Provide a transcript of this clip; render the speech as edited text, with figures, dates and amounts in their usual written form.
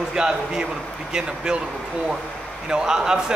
Those guys to be able to begin to build a rapport. You know, I've said.